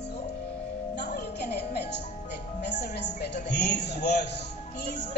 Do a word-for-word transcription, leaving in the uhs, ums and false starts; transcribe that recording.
So now you can admit that Messer is better than He is worse. He is.